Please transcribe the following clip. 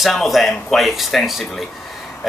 Some of them quite extensively.